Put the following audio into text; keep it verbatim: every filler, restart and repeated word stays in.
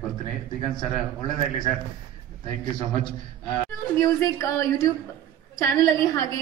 ಬರ್ತೀನಿ. ದಿಗಂತ್ ಸರ್, ಒಳ್ಳೇದಾಗ್ಲಿ sir. Thank you so much. Music YouTube channel ಅಲ್ಲಿ ಹಾಗೆ.